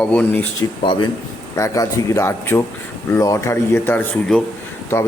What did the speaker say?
খবর নিশ্চিত পাবেন। একাধিক রাজ্য লটারি জেতার সুযোগ। তবে।